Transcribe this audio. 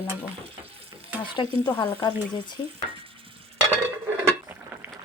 নেব। মাছটা কিন্তু হালকা ভেজেছি।